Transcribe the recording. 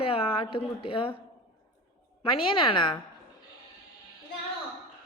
ആട്ടുംകുട്ടി. ആ മണിയനാണോ? ഇതാണോ?